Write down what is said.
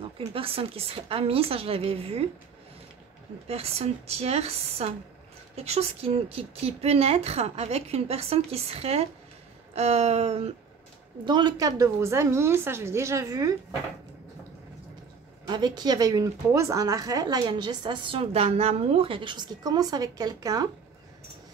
Donc, une personne qui serait amie, ça je l'avais vu. Une personne tierce. Quelque chose qui peut naître avec une personne qui serait dans le cadre de vos amis, ça je l'ai déjà vu. Avec qui il y avait eu une pause, un arrêt. Là, il y a une gestation d'un amour. Il y a quelque chose qui commence avec quelqu'un.